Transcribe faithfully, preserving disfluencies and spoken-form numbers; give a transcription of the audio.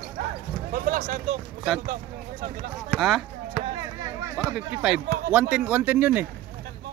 Wala sando. San- Sando lang. Ha? Baka fifty-five. one ten, one ten yun eh.